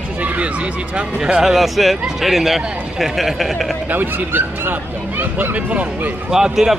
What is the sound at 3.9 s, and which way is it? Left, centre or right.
Speech, right.